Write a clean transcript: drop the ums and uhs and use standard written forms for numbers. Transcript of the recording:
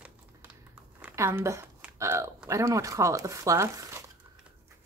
And the, I don't know what to call it, the fluff.